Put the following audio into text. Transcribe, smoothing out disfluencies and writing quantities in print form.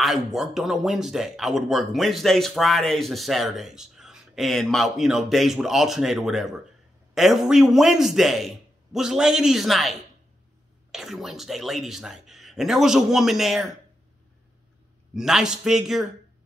I worked on a Wednesday. I would work Wednesdays, Fridays, and Saturdays. And my, you know, days would alternate or whatever. Every Wednesday was ladies' night. Every Wednesday, ladies' night. And there was a woman there, nice figure.